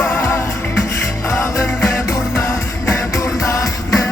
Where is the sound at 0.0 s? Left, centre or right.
Left.